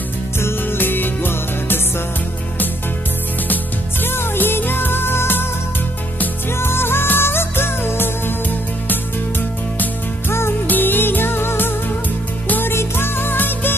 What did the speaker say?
Thylliej wa da sai.